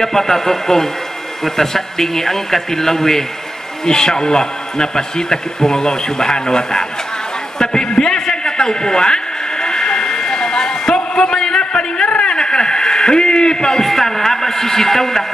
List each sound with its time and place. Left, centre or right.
0.0 s speech: centre
7.5 s a sound: left
13.8 s speech: centre